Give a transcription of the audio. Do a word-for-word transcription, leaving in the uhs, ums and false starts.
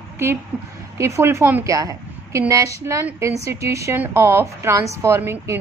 की की full form क्या है कि National Institution of Transforming.